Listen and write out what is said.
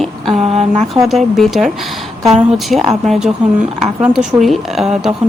না খাওয়াটাই বেটার, কারণ হচ্ছে আপনার যখন আক্রান্ত শরীর তখন।